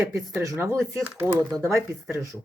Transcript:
Я підстрижу. На вулиці холодно, давай підстрижу.